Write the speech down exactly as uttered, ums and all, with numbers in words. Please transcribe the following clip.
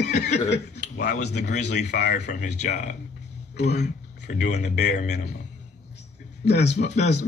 Why was the Grizzly fired from his job? Why? For doing the bare minimum. That's that's.